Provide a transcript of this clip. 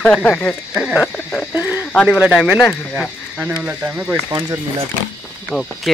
आने वाला टाइम है ना, आने वाला टाइम है, कोई स्पॉन्सर मिला तो। ओके।